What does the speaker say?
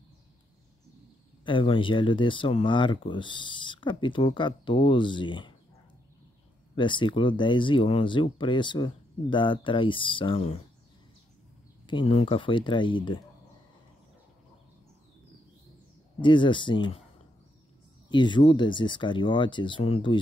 Evangelho de São Marcos, capítulo 14, versículo 10 e 11, o preço da traição. Quem nunca foi traído? Diz assim: E Judas Iscariotes, um dos